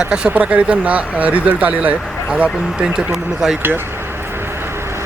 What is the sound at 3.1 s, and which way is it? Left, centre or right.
Speech, centre.